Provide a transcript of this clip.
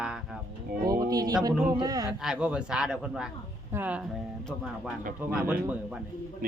ครับ โอ้ ที่เพิ่นโทรมา อ้ายบ่ภาษาดอกเพิ่นว่า ค่ะ แม่นโทรมาว่าน ครับ โทรมาเบิดมื้อวันนี้ น